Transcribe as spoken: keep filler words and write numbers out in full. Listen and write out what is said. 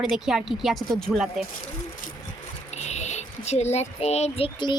দেখি আর কি কি আছে তোর ঝুলাতে। ঝুলাতে যে।